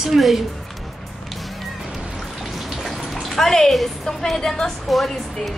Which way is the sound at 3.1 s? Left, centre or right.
Centre.